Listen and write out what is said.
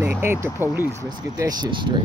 They ain't the police. Let's get that shit straight.